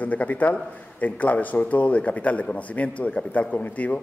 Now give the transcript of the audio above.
De capital, en clave sobre todo de capital de conocimiento, de capital cognitivo.